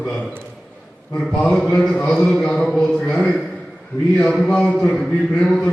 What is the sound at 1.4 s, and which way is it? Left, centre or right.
A man's voice, centre.